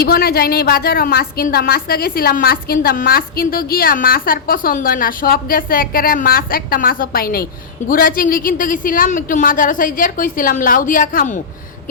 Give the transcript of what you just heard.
জীবনে যাই নাই বাজারও মাছ কিনতাম, মাছকা গেছিলাম মাছ কিনতাম, মাছ কিনতে গিয়া মাছ আর পছন্দ হয় না, সব গেছে একেবারে মাছ, একটা মাছও পাই নাই। গুড়া চিংড়ি কিনতে গেছিলাম একটু মাঝারো সাইজের, কইছিলাম লাউ দিয়া খামু।